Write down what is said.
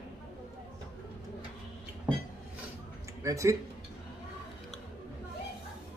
That's it.